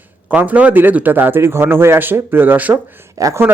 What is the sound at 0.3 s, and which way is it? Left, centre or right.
Speech, right.